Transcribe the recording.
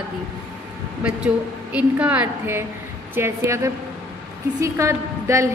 आदि। बच्चों, इनका अर्थ है जैसे अगर किसी का दल।